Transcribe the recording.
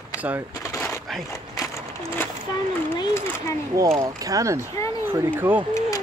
So, hey. Found a laser cannon. Whoa, cannon. Cannon. Pretty cool.